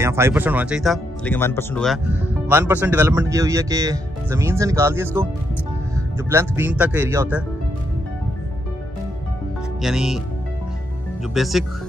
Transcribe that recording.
यहाँ 5% होना चाहिए था लेकिन 1% हुआ है। 1% डेवलपमेंट ये हुई है कि ज़मीन से निकाल दिया इसको, जो प्लिंथ बीम तक एरिया होता है, यानी जो बेसिक।